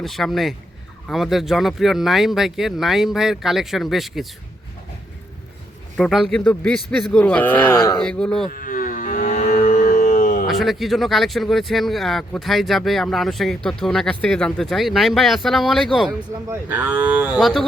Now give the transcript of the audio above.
সামনে আমাদের জনপ্রিয় নাইম ভাইকে। নাইম ভাইয়ের কালেকশন বেশ কিছু, টোটাল কিন্তু 20 পিস গরু আছে। আর এগুলো আসলে কি জন্য কালেকশন করেছেন, কোথায় যাবে, আমরা আনুষঙ্গিক তথ্য ওনার কাছ থেকে জানতে চাই। নাইম ভাই, আসসালামু আলাইকুম। কত?